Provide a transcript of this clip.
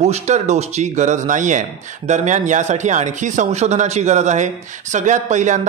Booster डोसची गरज नाही आहे. दरम्यान यासाठी आणखी संशोधनाची गरज आहे. सगळ्यात पहिल्यांदा.